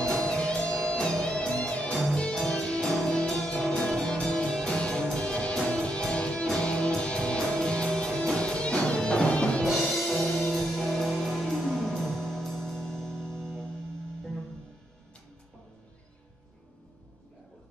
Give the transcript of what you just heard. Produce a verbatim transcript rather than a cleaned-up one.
(no speech)